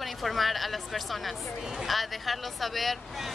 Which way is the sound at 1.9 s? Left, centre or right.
Centre.